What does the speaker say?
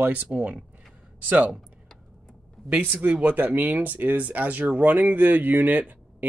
Device on. So basically what that means is as you're running the unit